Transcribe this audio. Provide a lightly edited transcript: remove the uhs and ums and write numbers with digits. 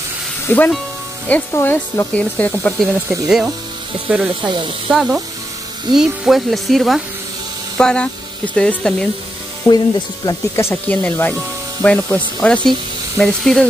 Y bueno, esto es lo que yo les quería compartir en este video. Espero les haya gustado y pues les sirva para que ustedes también cuiden de sus plantitas aquí en el valle. Bueno, pues ahora sí, me despido.